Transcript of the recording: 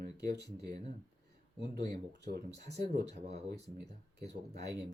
깨우친 뒤에는 운동의 목적을 좀 사색으로 잡아가고 있습니다. 계속 나에게.